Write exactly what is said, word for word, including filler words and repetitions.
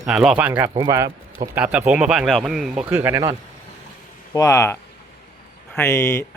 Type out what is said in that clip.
อ่ารอฟังครับ ผมว่าผมตามแต่ผมมาฟังแล้วมันบ่คือกันแน่นอน เพราะว่า ให้